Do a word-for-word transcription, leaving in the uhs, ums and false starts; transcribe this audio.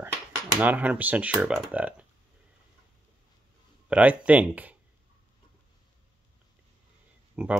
I'm not a hundred percent sure about that. But I think we'll probably